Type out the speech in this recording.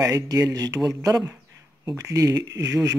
ديال جدول الضرب وقلت ليه جوج.